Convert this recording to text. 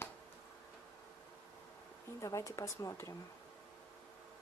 И давайте посмотрим.